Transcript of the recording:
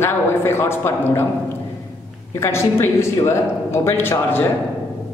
Have a Wi-Fi hotspot modem, you can simply use your mobile charger.